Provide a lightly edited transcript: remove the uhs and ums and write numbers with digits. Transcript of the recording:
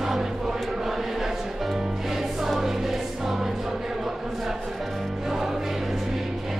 Coming for you, running at you. It's only this moment, don't care what comes after. Your feelings we can't.